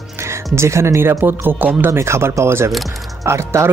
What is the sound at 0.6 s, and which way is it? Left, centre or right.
Speech, right.